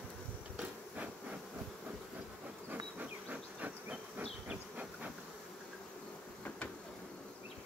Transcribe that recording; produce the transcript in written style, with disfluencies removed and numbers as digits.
(no speech)